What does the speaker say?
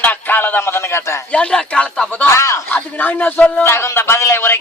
காலதாமதம்னு கேட்டேன். ஏன்டா காலதாமதம்? அதுக்கு நான் என்ன சொல்லணும்? தகுந்த பதிலை உரை.